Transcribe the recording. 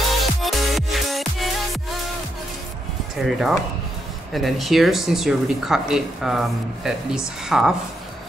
Tear it out. And then here, since you already cut it at least half,